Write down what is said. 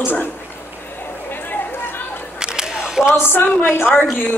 While some might argue